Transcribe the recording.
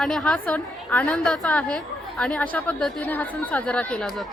आणि हा सण आनंदाचा आहे आणि अशा पद्धतीने हा सण साजरा केला जातो.